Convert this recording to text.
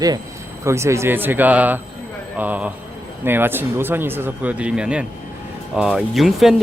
거기서 이제 제가 네, 마침 노선이 있어서 보여드리면은 융펜.